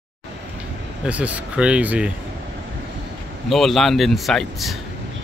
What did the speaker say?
This is crazy. No land in sight.